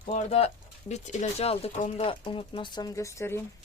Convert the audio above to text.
Bu arada bit ilacı aldık. Onu da unutmazsam göstereyim.